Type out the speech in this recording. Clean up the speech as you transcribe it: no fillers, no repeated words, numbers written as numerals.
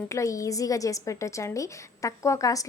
ఇంట్లో ఈజీగా చేసి పెట్టొచ్చండి, తక్కువ కాస్ట్.